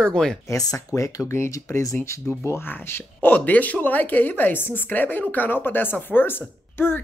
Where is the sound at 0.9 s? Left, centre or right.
Left.